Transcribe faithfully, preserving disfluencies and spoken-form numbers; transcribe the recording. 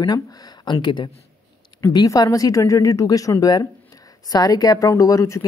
नाम अंकित है। B pharmacy twenty twenty two के स्टूडेंट यार सारे cap round over हो चुके।